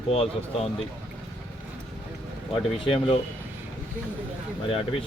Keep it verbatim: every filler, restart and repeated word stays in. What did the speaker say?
పోవాల్సి వస్తూ ఉంది. వాటి విషయంలో మరి అటవీ.